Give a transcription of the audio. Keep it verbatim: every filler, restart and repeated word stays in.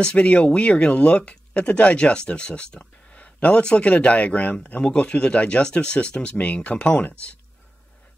This video, we are going to look at the digestive system. Now let's look at a diagram and we'll go through the digestive system's main components.